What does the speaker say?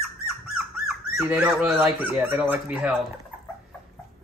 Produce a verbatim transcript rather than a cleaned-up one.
See, they don't really like it yet. They don't like to be held.